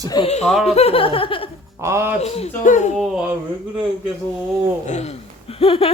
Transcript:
다 알았어. 아, 진짜로. 아, 왜 그래요, 계속.